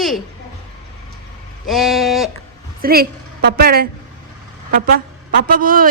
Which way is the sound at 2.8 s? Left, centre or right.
Right.